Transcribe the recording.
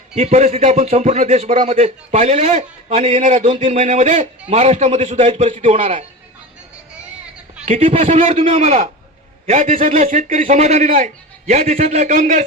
ही परिस्थिती आपण संपूर्ण देशभरामध्ये पाहिलेली आहे आणि येणाऱ्या 2-3 महिन्यामध्ये महाराष्ट्रामध्ये सुद्धा हीच परिस्थिती होणार आहे. किती फसवणार तुम्ही आम्हाला? या देशातला शेतकरी समाधानी नाही, या देशातला कामगार.